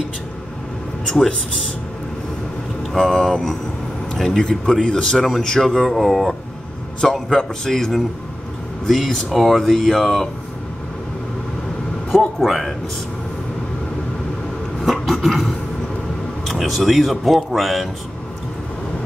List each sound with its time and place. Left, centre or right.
1.0 s speech: centre
2.9 s a man's voice: centre
5.8 s a man's voice: centre
9.6 s a man's voice: centre
12.4 s a man's voice: centre
14.8 s a sound: centre
16.4 s speech: centre